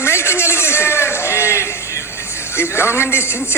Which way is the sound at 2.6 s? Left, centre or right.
Left.